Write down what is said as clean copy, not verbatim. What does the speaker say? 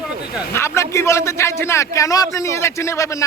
আপনার কি বলতে চাইছি না, কেন আপনি নিয়ে যাচ্ছেন এভাবে? না।